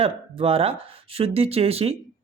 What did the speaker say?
ద్వారా శుద్ధి చేసి.